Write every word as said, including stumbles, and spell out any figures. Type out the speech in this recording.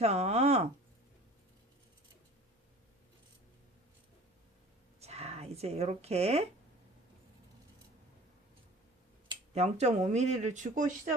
자, 이제 이렇게 영 점 오 밀리미터를 주고 시작.